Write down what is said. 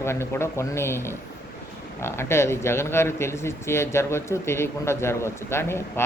కూడా కొన్ని అంటే అది జగన్ గారికి తెలిసి జరగవచ్చు, తెలియకుండా జరగవచ్చు. కానీ.